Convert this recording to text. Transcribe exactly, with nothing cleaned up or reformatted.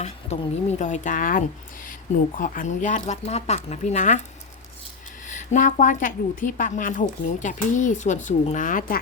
ตรงนี้มีรอยจาน หนูขออนุญาตวัดหน้าตักนะพี่นะ หน้ากว้างจะอยู่ที่ประมาณ หก นิ้วจ้ะพี่ ส่วนสูงนะจะ